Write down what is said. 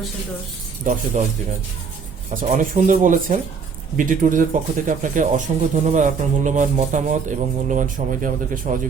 10-এ 10। 10-এ 10 দিবেন। আচ্ছা, অনেক সুন্দর বলেছেন। বিডি ট্যুরিজের পক্ষ থেকে আপনাকে অসংখ্য ধন্যবাদ আপনার মূল্যবান মতামত এবং মূল্যবান সময় দিয়ে আমাদেরকে সহযোগিতা।